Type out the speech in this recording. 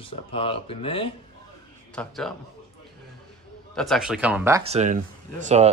Just that part up in there, tucked up. That's actually coming back soon. Yeah. So.